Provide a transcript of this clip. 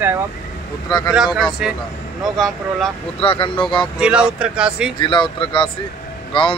उत्तराखंड से नौगांव परोला, उत्तराखंड नौगांव, जिला उत्तरकाशी, जिला उत्तरकाशी, गांव।